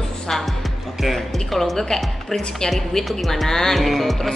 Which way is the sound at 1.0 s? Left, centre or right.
Centre.